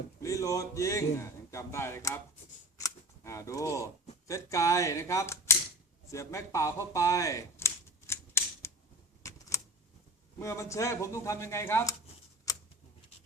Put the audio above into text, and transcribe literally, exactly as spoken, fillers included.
Reload ยิงอ่ะยังจำได้เลยครับ อ่าดูเซตไกนะครับ เสียบแม็กเปล่าเข้าไป เมื่อมันแชะผมต้องทำยังไงครับ